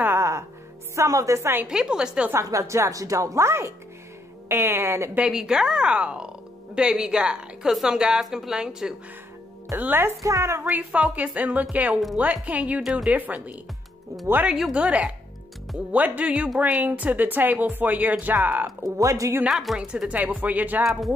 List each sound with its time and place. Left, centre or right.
0.2 s music: right
0.9 s a woman's voice: right
1.7 s a woman's voice: centre
2.3 s a woman's voice: right
5.3 s a woman's voice: centre
9.8 s a woman's voice: right
10.2 s a woman's voice: right
10.6 s a woman's voice: right
18.8 s a woman's voice: right
19.5 s a woman's voice: centre
19.9 s a woman's voice: centre